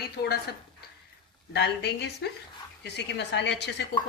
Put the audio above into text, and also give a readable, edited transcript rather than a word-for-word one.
थोड़ा सा डाल देंगे इसमें, जिससे कि मसाले अच्छे से कुक।